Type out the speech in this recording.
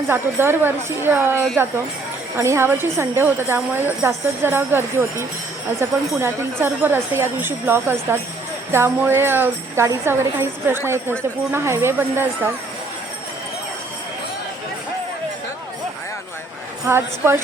जातो, दरवर्षी जातो आणि ह्यावर्षी संडे होता, त्यामुळे जास्तच जरा गर्दी होती. असं पण पुण्यातील सर्व रस्ते या दिवशी ब्लॉक असतात, त्यामुळे गाडीचा वगैरे काहीच प्रश्न येत नसतो. पूर्ण हायवे बंद असतात. हाच फर्स्ट.